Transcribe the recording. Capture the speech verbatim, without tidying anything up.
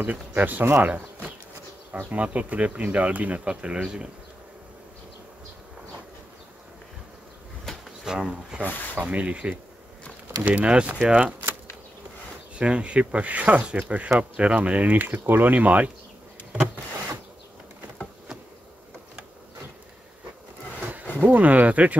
Personale. Acum totul e plin de albine, toate lăzile. Să am așa familii și din astea sunt și pe șase, pe șapte rame, niște colonii mari. Bun, trecem.